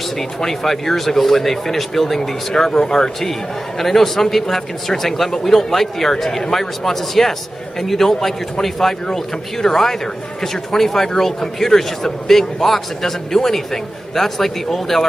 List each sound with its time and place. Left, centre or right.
0.4 s a man's voice: centre
2.5 s a man's voice: centre